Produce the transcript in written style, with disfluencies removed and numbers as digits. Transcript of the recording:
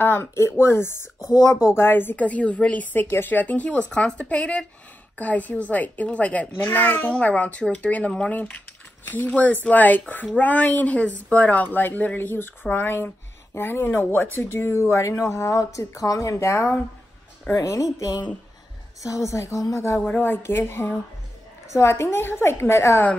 It was horrible, guys, because he was really sick yesterday. I think he was constipated. Guys, he was like, it was like at midnight, I think like around 2 or 3 in the morning. He was like crying his butt off. Like literally, he was crying. And I didn't even know what to do. I didn't know how to calm him down or anything. So I was like, oh my God, what do I give him? So I think they have like